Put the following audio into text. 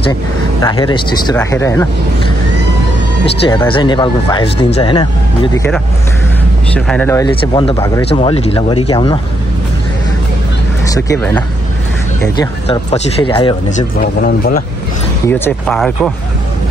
चाहिँ राखेर यस्तो यस्तो राखेर होइन, यस्तो हेर्दा चाहिँ नेपालको भाइब्स दिन्छ होइन यो देखेर। सो फाइनली अहिले चाहिँ बन्द भएको रहेछ, म अलि ढिला गरेँ कि आउनु, सो के भएन हेऱ्यो, तर पछि फेरि आयो भने चाहिँ बनाउनु पर्ला। यो चाहिँ पार्क हो।